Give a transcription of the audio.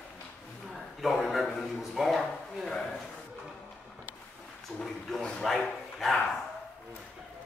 You don't remember when you was born. Yeah. So what are you doing right now?